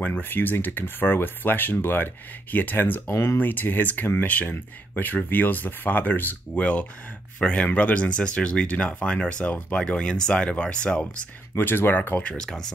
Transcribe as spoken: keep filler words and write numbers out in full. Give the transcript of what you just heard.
When refusing to confer with flesh and blood, he attends only to his commission, which reveals the Father's will for him. Brothers and sisters, we do not find ourselves by going inside of ourselves, which is what our culture is constantly